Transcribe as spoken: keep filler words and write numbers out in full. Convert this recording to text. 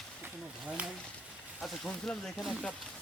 কোনো ভয় নাই। আচ্ছা, শুনছিলাম যে এখানে একটা।